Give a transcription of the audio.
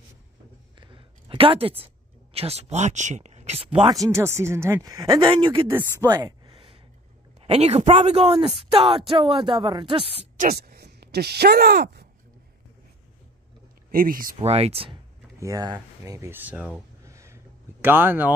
I got this. Just watch it. Just watch until season 10, and then you get display. And you could probably go in the start or whatever. Just shut up. Maybe he's right. Yeah, maybe so. We got all.